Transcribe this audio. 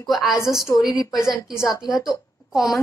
को as a story represent की जाती है तो कॉमन।